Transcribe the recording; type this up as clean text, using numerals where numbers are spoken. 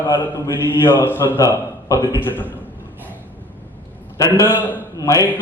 കാലത്തും വലിയ ശ്രദ്ധ പതിപ്പിച്ചിട്ടുണ്ട്. രണ്ട്, മയക്കു.